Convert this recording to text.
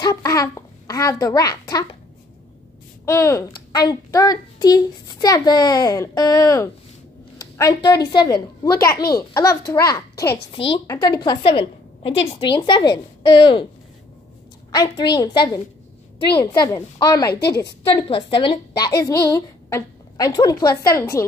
Tap, I have the rap. Tap. I'm 37. I'm 37. Look at me. I love to rap. Can't you see? I'm 30 plus 7. My digits 3 and 7. I'm 3 and 7. 3 and 7 are my digits. 30 plus 7. That is me. I'm 20 plus 17.